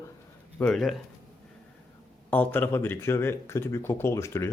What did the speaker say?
Böyle alt tarafa birikiyor ve kötü bir koku oluşturuyor.